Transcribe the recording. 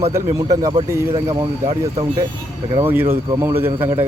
మధ్యలో మేము ఉంటాం కాబట్టి ఈ విధంగా మమ్మల్ని దాడి చేస్తూ ఉంటే క్రమం ఈరోజు క్రమంలో జరిగిన సంఘటన.